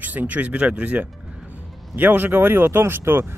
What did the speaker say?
Ничего избежать, друзья. Я уже говорил о том, что